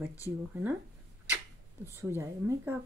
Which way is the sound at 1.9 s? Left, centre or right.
Centre.